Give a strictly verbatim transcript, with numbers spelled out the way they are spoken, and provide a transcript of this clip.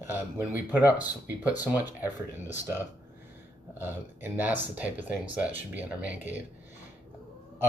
Um, when we put out, we put so much effort into stuff, um, and that's the type of things that should be in our man cave.